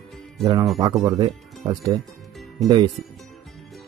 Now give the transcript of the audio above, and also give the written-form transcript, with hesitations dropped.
இதில் நம்ம பார்க்க போகிறது first window AC.